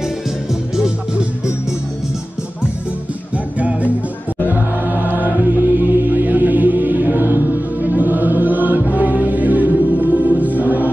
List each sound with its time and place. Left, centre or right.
3.5 s music: right